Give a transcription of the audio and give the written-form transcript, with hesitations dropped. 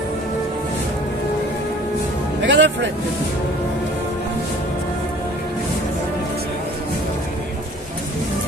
Venga de frente.